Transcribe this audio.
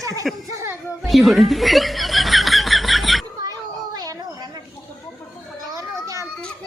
तुमचा go by. काय हो बाया नवरा ना. नव्हते.